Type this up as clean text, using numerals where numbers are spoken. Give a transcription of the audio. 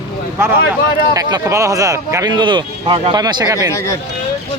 1,12,000। গাভিন গরু, কয় মাসে গাভিন?